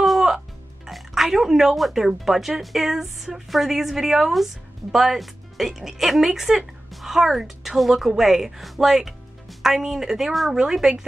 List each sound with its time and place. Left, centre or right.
0.0 s music: centre
0.8 s a woman's voice: centre